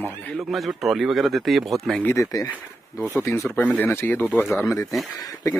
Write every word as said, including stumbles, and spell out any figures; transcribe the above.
माहौल है। ये लोग ना जो ट्रॉली वगैरह देते हैं ये बहुत महंगी देते हैं, दो सौ तीन सौ रुपये में देना चाहिए, दो दो हज़ार में देते हैं, लेकिन।